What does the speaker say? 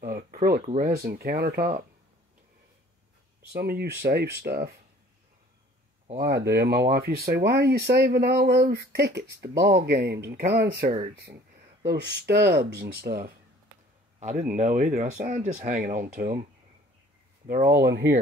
Acrylic resin countertop. Some of you save stuff. Well, I do. My wife used to say, why are you saving all those tickets to ball games and concerts and those stubs and stuff? I didn't know either. I said, I'm just hanging on to them. They're all in here.